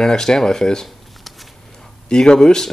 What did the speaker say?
Your next standby phase. Ego Boost.